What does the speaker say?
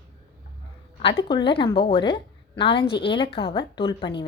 அதுக்குள்ளே நம்ம ஒரு 4-5 ஏலக்காவை தூள் பண்ணி.